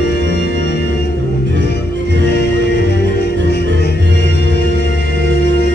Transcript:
(no speech)